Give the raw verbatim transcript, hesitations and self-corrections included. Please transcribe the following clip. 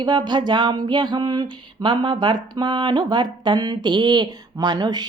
భజామ్యహం. మమ వర్త్మానువర్తంతే మనుష్య.